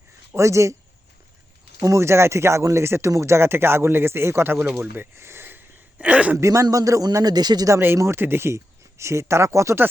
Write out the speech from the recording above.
ওই যে অমুক জায়গায় থেকে আগুন লেগেছে, তুমুক জায়গা থেকে আগুন লেগেছে, এই কথাগুলো বলবে। বিমানবন্দরে অন্যান্য দেশে যদি আমরা এই মুহূর্তে দেখি, তারা কতটা